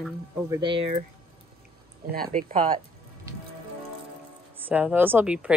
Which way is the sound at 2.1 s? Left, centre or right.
Right.